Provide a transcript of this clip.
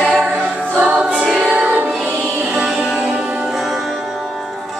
Talk to me.